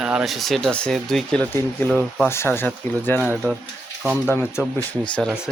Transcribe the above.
250 set আছে, 2 kilo, 3 kilo, 5, 7.5 kilo generator, কম দামে 24 mixer আছে।